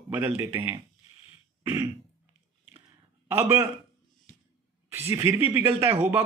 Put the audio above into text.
बदल देते हैं। अब फिर भी पिघलता है होबा।